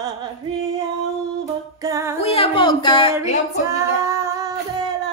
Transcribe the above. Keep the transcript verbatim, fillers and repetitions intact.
Re a o boka. Uyaboka. Re thabela.